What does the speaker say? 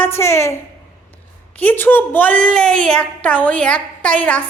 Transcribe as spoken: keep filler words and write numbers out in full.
আছে। কিছু বললেই একটা, ওই একটাই রাস্তা।